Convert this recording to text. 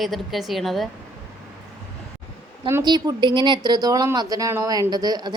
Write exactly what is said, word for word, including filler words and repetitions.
ചെയ്തെടുക്കുക ചെയ്യണത്. നമുക്ക് ഈ പുഡിങ്ങിന് എത്രത്തോളം മധുരമാണോ വേണ്ടത് അത്.